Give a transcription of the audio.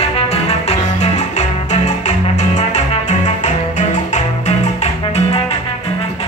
(no speech)